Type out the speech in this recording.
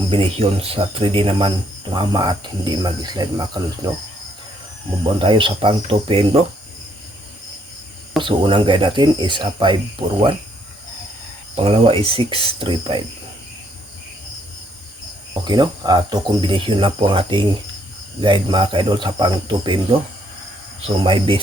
Combination sa 3D naman tumama at hindi mag-slide, mga kaluds, no? Move on tayo sa pang 2 PM do. So unang guide natin is a 541. Pangalawa is 635. Okay, no? Two combination na po ang ating guide, mga ka-idol, sa pang 2 PM do. So may base.